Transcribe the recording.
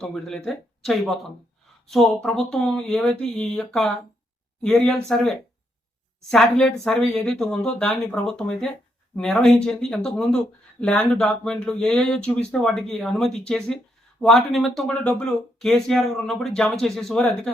విడుదలైతే చేయబోతుంది. సో ప్రభుత్వం ఏవైతే ఈ యొక్క aerial survey, satellite survey ఏదైతే ఉందో దాన్ని ప్రభుత్వం అయితే నిర్వహించింది. ఇంతకుముందు ల్యాండ్ డాక్యుమెంట్లు ఏ చూపిస్తే వాటికి అనుమతి ఇచ్చేసి వాటి నిమిత్తం కూడా డబ్బులు కేసీఆర్ గారు ఉన్నప్పుడు జమ చేసేసేవారు.